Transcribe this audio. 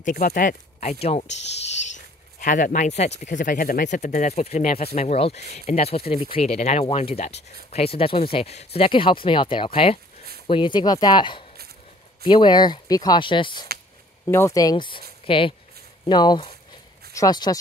Think about that. I don't have that mindset, because if I had that mindset, then that's what's going to manifest in my world, and that's what's going to be created, and I don't want to do that. Okay, so that's what I'm going to say. So that could help somebody out there, okay? When you think about that, be aware, be cautious, know things, okay? No, trust, trust,